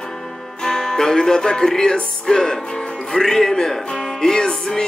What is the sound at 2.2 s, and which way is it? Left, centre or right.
Music, centre.